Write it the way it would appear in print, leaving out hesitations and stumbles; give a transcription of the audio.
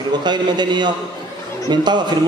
الوقاية المدنية من طرف.